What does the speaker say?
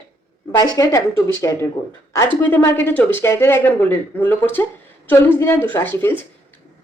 22 carat এবং 24 ক্যারেটের gold. আজ কুয়েতের মার্কেটে 24 ক্যারেটের 1 গ্রাম গোল্ডের মূল্য পড়ছে 40 দিনার 280 ফিলস।